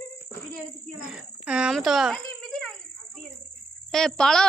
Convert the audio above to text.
அமுத்தவா? ஏ பழம்.